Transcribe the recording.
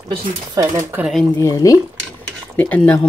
باش نطفي على الكرعين ديالي لأنهم.